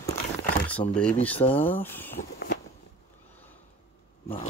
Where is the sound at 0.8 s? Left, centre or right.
Centre.